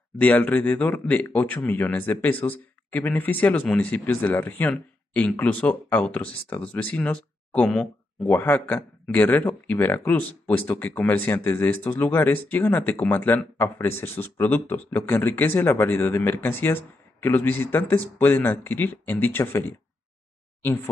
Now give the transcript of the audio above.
De alrededor de 8 millones de pesos que beneficia a los municipios de la región e incluso a otros estados vecinos como Oaxaca, Guerrero y Veracruz, puesto que comerciantes de estos lugares llegan a Tecomatlán a ofrecer sus productos, lo que enriquece la variedad de mercancías que los visitantes pueden adquirir en dicha feria.